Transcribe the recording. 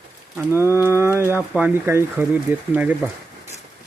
आणि या पाणी काही खरू देत नाही रे बा.